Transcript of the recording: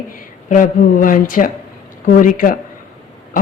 ప్రభువు వాంఛ, కోరిక.